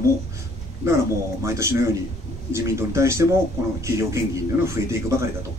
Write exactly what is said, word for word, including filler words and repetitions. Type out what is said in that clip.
もだからもう毎年のように自民党に対してもこの企業献金というのは増えていくばかりだと。